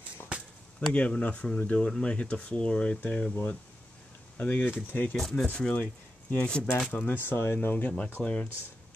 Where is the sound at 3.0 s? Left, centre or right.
Left.